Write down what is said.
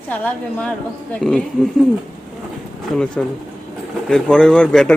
চালাবে মা রথটাকে। চলো চলো, এরপরে এবার ব্যাটারি।